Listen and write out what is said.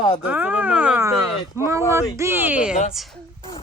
Себе молодець, похвалить надо, да? Молодець.